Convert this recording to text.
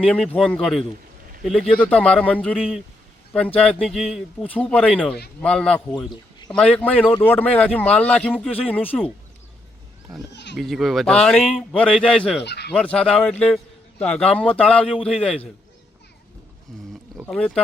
નિયમી phone કર્યો હતો, એટલે કે તો તમારે મંજૂરી પંચાયતની કી પૂછવું પડે ને માલ નાખવો હોય તો. તમારે એક મહિનો દોઢ મહિનાથી માલ નાખી મૂક્યો છે, એનું શું? અને બીજી કોઈ વધારે? પાણી ભરાઈ જાય છે, વરસાદ આવે એટલે ગામમાં તળાવ જેવું થઈ જાય છે. અમે.